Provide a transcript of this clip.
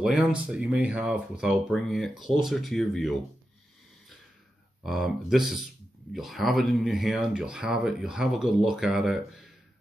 Glance that you may have without bringing it closer to your view. You'll have it in your hand, you'll have a good look at it.